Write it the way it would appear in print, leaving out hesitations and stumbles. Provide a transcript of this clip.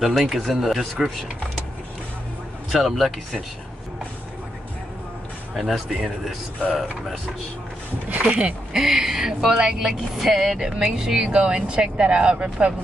The link is in the description. Tell them Lucky sent you. And that's the end of this message. Well, like Lucky said, make sure you go and check that out,